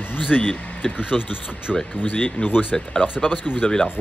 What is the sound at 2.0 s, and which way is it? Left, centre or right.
Speech, left.